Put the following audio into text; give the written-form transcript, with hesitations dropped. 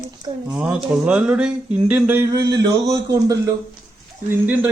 ആ, കൊള്ളാലോടി. Indian റെയിൽവേയിലെ logo ഒക്കെ ഉണ്ടല്ലോ. ഇത് ഇന്ത്യൻ.